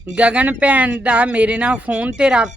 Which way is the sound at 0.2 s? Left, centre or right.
Right.